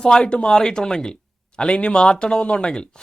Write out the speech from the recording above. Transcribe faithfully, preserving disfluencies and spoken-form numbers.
ആയിട്ട് മാറിയിട്ടുണ്ടെങ്കിൽ, അല്ലെ ഇനി മാറ്റണമെന്നുണ്ടെങ്കിൽ.